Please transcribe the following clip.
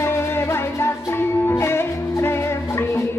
Baila así entre frío.